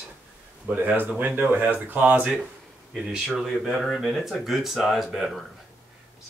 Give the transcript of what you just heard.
But it has the window, it has the closet. It is surely a bedroom, and it's a good sized bedroom.